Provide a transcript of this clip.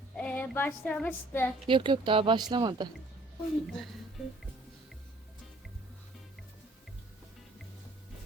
Başlamıştı. Yok yok, daha başlamadı.